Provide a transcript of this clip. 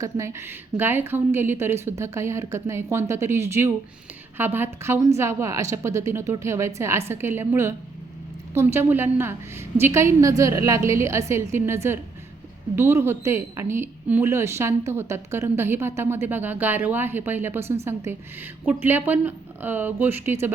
नाही. गाय खाऊन गेली तरीसुद्धा काही हरकत नाही. कोणता तरी जीव हा भात खाऊन जावा अशा पद्धतीनं तो ठेवायचा आहे. असं केल्यामुळं तुमच्या मुलांना जी काही नजर लागलेली असेल ती नजर दूर होते आणि मुलं शांत होतात. कारण दही भातामध्ये बघा गारवा आहे, पहिल्यापासून सांगते, कुठल्या पण गोष्टीचं.